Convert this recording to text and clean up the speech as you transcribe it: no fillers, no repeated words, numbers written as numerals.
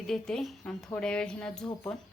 देते आणि थोड्या वेळ हिनं झोपण.